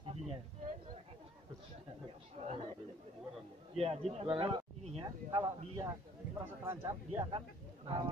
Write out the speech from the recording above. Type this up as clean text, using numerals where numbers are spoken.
Giginya. Ya, jadi kalau ininya, kalau dia merasa terancam, dia akan.